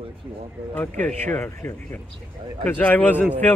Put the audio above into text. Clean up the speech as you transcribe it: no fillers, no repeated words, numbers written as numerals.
If you want, brother. Okay, sure. Because I wasn't.